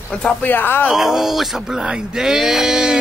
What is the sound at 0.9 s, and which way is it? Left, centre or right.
Speech, centre.